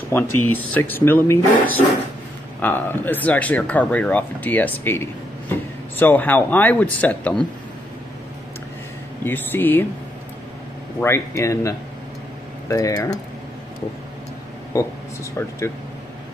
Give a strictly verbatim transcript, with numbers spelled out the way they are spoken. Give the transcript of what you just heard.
twenty-six millimeters. Uh, this is actually our carburetor off of D S eighty. So how I would set them, you see right in there. Oh, oh, this is hard to do.